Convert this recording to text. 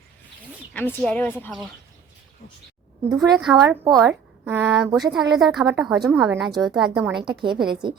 আমি চেয়ারে বসে খাবো। দুপুরে খাওয়ার পর বসে থাকলে তো আর খাবারটা হজম হবে না, যেহেতু একদম অনেকটা খেয়ে ফেলেছি।